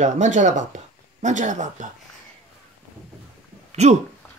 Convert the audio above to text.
Mangia la pappa, mangia la pappa. Giù.